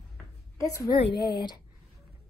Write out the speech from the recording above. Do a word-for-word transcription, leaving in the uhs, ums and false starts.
That's really bad.